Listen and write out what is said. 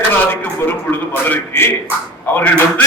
ஆதிக்கம் வரும் பொழுது மதுரைக்கு அவர்கள் வந்து.